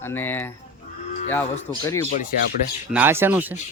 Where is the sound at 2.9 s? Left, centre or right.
Centre.